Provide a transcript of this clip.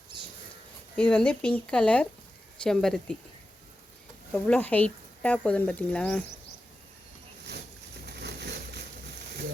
இது வந்து pink colour செம்பருத்தி. எவ்வளோ ஹைட்டாக போகுதுன்னு பார்த்தீங்களா?